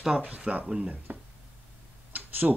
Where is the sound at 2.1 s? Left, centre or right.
Right.